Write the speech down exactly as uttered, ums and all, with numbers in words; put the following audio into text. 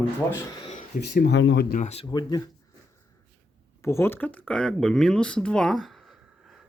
Ваш. І всім гарного дня сьогодні. Погодка така, якби мінус два.